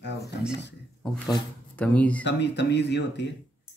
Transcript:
Oh fuck, तमीज़। तमीज़ ये होती है।